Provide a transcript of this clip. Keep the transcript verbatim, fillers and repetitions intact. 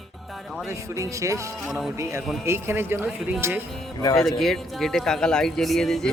আমাদের শুটিং শেষ মোটামুটি, এখন এইখানের জন্য শুটিং শেষ। গেট গেটে কাকা লাইট জ্বালিয়ে দিয়েছে।